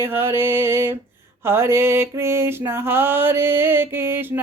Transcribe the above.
Hare, Hare Krishna Hare Krishna.